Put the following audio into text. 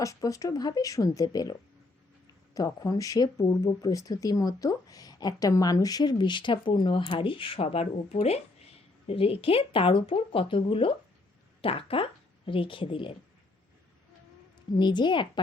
অস্পষ্টভাবে শুনতে পেল। তখন সে পূর্ব প্রস্তুতি মতো একটা মানুষের বিষ্ঠাপূর্ণ হাঁড়ি সবার উপরে রেখে তার উপর কতগুলো টাকা রেখে দিলেন। নিজে এক।